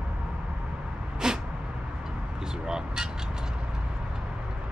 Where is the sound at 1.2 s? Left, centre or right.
Centre.